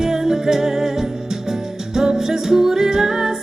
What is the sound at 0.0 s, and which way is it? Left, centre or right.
Music, centre.